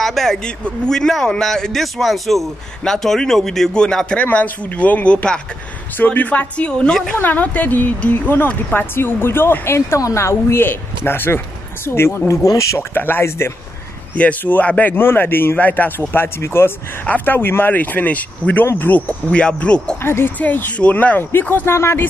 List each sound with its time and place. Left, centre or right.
0.0 s a man's voice: centre; by 12.2 s left
12.4 s speech: left
12.9 s speech: left
16.1 s a woman's voice: left
17.0 s speech: left
20.0 s a woman's voice: left
21.7 s a woman's voice: left